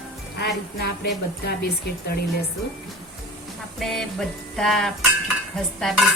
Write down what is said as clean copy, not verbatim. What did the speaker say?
આ રીતના આપણે બધા બિસ્કિટ તળી લેશું. આપણે બધા ખસ્તા.